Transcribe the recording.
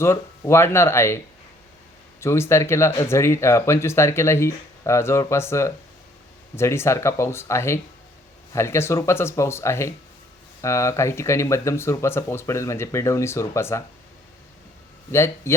जोर वाढणार आहे. 24 तारखेला झडी, 25 तारखेलाही जवळपास झडीसारखा पाऊस आहे, हलक्या स्वरूपाचाच पाऊस आहे. काही ठिकाणी मध्यम स्वरूपाचा पाऊस पडेल, म्हणजे पेडवणी स्वरूपाचा. या.